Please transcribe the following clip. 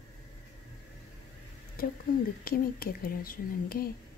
조금 느낌있게 그려주는 게.